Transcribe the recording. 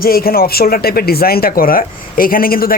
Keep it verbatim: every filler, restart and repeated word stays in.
যে এখানে off shoulder টাইপের ডিজাইনটা করা, এখানে কিন্তু।